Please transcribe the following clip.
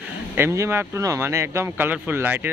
MG মাৰ্গটো ন মানে একদম colourful লাইটেৰে।